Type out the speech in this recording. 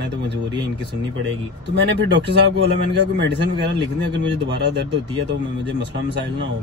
तो मजबूरी है, इनकी सुननी पड़ेगी। तो मैंने फिर डॉक्टर साहब को बोला, मैंने कहा कोई मेडिसिन वगैरह लिख दें, अगर मुझे दोबारा दर्द होती है तो मुझे मसला मसाइल ना हो।